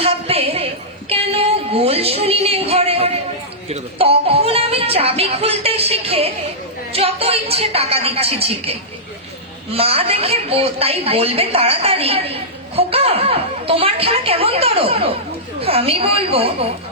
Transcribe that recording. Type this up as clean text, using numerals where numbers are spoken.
ভাববে কেন গোল শুনি নে ঘরে। তখন আমি চাবি খুলতে শিখে যত ইচ্ছে টাকা দিচ্ছি ঝিকে। মা দেখে তাই বলবে তাড়াতাড়ি, খোকা তোমার খেলা কেমন তর? আমি বলবো।